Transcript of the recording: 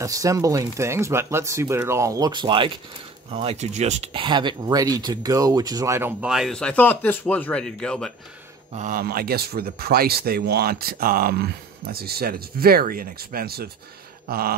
Assembling things, but let's see what it all looks like. I like to just have it ready to go, which is why I don't buy this. I thought this was ready to go, but I guess for the price they want, as I said, it's very inexpensive.